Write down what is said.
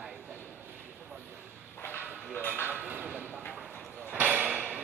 Này chạy. Dừa nó cũng gần.